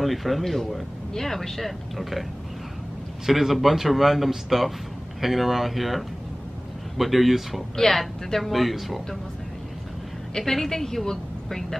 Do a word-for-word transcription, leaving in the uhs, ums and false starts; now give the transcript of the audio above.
Family friendly or what? Yeah, we should. Okay. So there's a bunch of random stuff hanging around here, but they're useful. Right? Yeah, they're more They're useful. They're most likely useful. If anything, he will bring them.